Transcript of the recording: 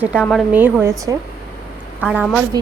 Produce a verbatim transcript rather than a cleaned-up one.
যেটা আমার মেয়ে হয়েছে। আর আমার।